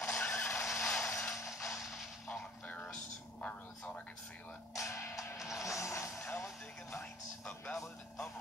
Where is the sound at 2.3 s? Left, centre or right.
Centre.